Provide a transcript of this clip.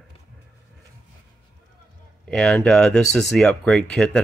And this is the upgrade kit that